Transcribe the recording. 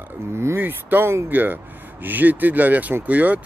Mustang GT de la version Coyote.